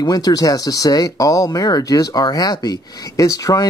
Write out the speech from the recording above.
Winters has to say, all marriages are happy. It's trying.